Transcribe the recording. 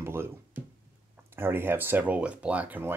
Blue. I already have several with black and white.